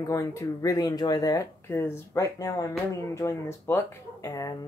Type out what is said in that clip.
Going to really enjoy that, because right now I'm really enjoying this book, and